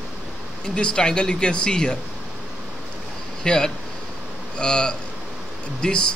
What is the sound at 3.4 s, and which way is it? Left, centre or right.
A man's voice, centre.